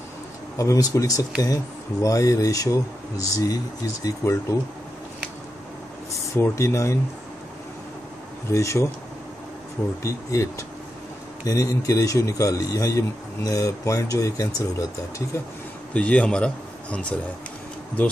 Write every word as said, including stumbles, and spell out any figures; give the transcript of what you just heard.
अब हम इसको लिख सकते हैं y ratio z is equal to forty nine ratio forty eight, यानी इनकी रेशियो निकाल ली। यहाँ ये पॉइंट जो है कैंसिल हो जाता है, ठीक है। तो ये हमारा आंसर है। दोस्तों।